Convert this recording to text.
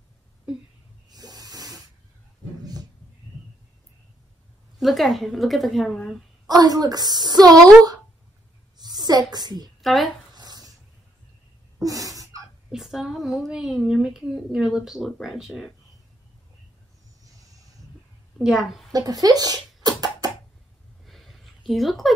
Look at him. Look at the camera. Oh, it looks so sexy. A ver. Stop moving. You're making your lips look ratchet. Yeah. Like a fish? You look like